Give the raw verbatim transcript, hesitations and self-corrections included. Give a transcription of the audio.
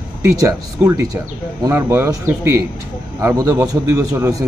Teacher, school teacher, ওনার বয়স fifty eight, আর বোধহয় বছর দুই বছর রয়েছেন।